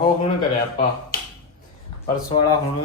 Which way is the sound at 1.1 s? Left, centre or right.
Left.